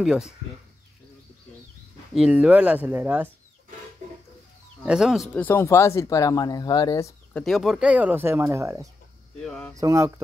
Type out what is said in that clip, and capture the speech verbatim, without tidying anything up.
Cambios. Sí, eso es lo que tiene. Y luego la aceleras. Eso son, son fácil para manejar eso. Que te digo, ¿por qué yo lo sé manejar eso? Sí, va. Son autos.